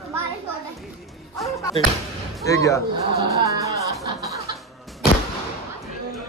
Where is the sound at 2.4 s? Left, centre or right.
Centre.